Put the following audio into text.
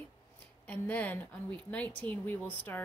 And then on week 19, we will start.